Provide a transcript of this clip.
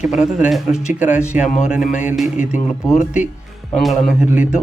ಬರೋದಾದರೆ, ವೃಶ್ಚಿಕ ರಾಶಿಯ ಮೂರನೇ ಮನೆಯಲ್ಲಿ ಈ ತಿಂಗಳು ಪೂರ್ತಿ ಮಂಗಳನು ಇರಲಿದ್ದು.